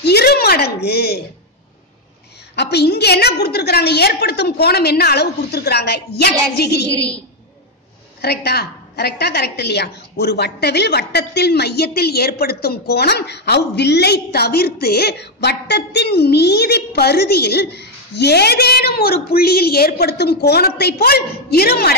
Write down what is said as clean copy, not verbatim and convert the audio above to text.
இரு மடங்கு. அப்ப இங்க என்ன கொடுத்திருக்கிறாங்க? ஏற்படுத்தும் கோணம் என்ன அளவு கொடுத்திருக்கிறாங்க? X degree. கரெக்டா? கரெக்டா? கரெக்ட் இல்லையா? ஒரு வட்டவில் வட்டத்தில் மையத்தில் ஏற்படுத்தும் கோணம் அவ்வில்லை தவிர்த்து வட்டத்தின் மீதி பருதியில் ஏதேனும் ஒரு புள்ளியில் ஏற்படுத்தும் கோணத்தை போல் இரு மடங்கு.